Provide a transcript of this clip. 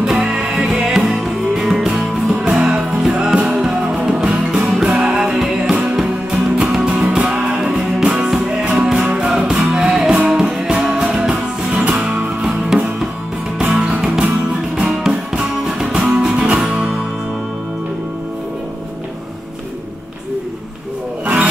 Laying here, left alone, right in the center of madness. 2, 3, 4, 1, 2, 3, 4.